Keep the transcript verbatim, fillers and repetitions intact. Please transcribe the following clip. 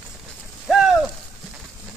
Go!